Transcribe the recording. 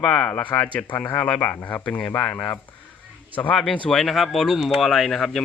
ว่าราคา 7,500 บาทนะครับ เป็นไงบ้างนะครับ สภาพยังสวยนะครับ volume วออะไรนะครับยัง